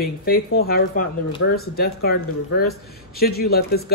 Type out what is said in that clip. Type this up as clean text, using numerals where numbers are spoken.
Being faithful, Hierophant in the reverse, Death card in the reverse. Should you let this go?